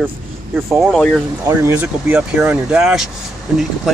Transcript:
Your phone, all your music will be up here on your dash, and you can play.